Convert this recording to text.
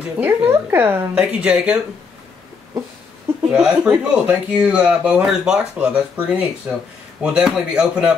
You're welcome. Thank you, Jacob. Well, that's pretty cool. Thank you, Bowhunters Box Club. That's pretty neat. So we'll definitely be opening up